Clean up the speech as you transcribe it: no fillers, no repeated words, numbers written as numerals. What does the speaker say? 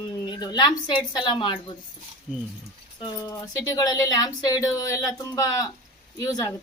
ಇದು lamp shades ಎಲ್ಲ ಮಾಡ್ಬೋದು ಸರ್. ಸೊ ಸಿಟಿಗಳಲ್ಲಿ ಲ್ಯಾಂಪ್ ಶೇಡ್ ಎಲ್ಲ ತುಂಬಾ ಯೂಸ್ ಆಗುತ್ತೆ.